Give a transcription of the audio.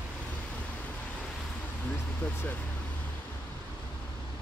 Luiz do Tudo certo.